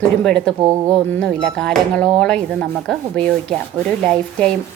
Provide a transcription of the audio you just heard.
തുരുമ്പെടുത്ത് പോവുകയോ ഒന്നുമില്ല. കാലങ്ങളോളം ഇത് നമുക്ക് ഉപയോഗിക്കാം. ഒരു ലൈഫ് ടൈം.